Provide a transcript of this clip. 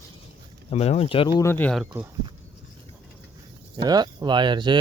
અમે શું ચરવું નથી હરખું. હે વાયર છે.